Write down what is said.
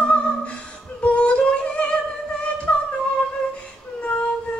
Budujemy betonowy nowy.